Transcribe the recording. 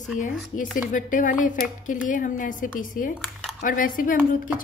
है। ये सिलबट्टे वाले इफेक्ट के लिए हमने ऐसे पीसी है। और वैसे भी अमरूद की।